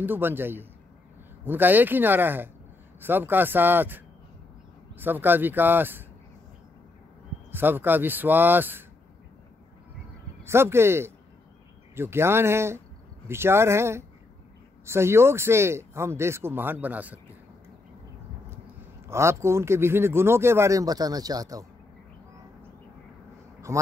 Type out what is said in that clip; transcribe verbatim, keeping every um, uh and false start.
हिंदू बन जाइए। उनका एक ही नारा है, सबका साथ, सबका विकास, सबका विश्वास। सबके जो ज्ञान है, विचार है, सहयोग से हम देश को महान बना सकते हैं। आपको उनके विभिन्न गुणों के बारे में बताना चाहता हूँ।